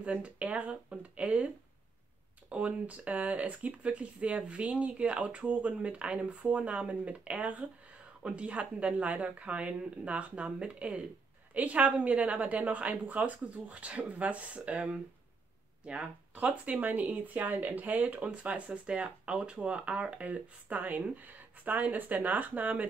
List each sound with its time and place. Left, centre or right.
0.0 s speech: right
2.5 s speech: right